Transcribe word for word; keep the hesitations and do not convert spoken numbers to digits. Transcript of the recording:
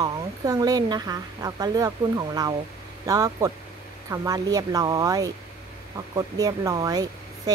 ของเครื่องเล่นนะคะ เราก็เลือกรุ่นของเรา แล้วก็กดคำว่าเรียบร้อย พอกดเรียบร้อย